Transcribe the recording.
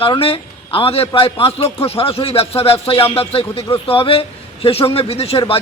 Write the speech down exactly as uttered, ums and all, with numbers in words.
কারণে আমাদের প্রায় পাঁচ লক্ষ সরাসরি ব্যবসা ব্যবসায়ী, আম ব্যবসায়ী ক্ষতিগ্রস্ত হবে। সেই সঙ্গে বিদেশের বাজার।